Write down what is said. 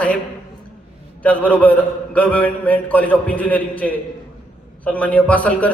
साहेब, त्याचबरोबर government college of इंजिनिअरिंगचे सन्माननीय पासलकर.